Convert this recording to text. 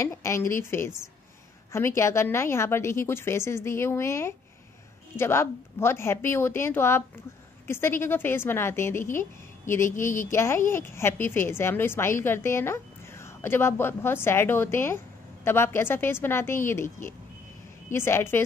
And angry face. हमें क्या करना है, यहाँ पर देखिए कुछ फेसेस दिए हुए हैं। जब आप बहुत हैप्पी होते हैं तो आप किस तरीके का फेस बनाते हैं, देखिए ये क्या है, ये एक हैप्पी फेस है, हम लोग स्माइल करते हैं ना। और जब आप बहुत सैड होते हैं तब आप कैसा फेस बनाते हैं, ये देखिए ये सैड फेस।